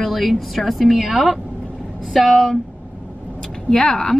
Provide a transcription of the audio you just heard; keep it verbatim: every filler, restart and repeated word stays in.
Really stressing me out. So yeah, I'm